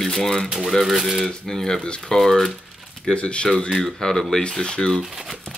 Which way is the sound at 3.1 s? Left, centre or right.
Left.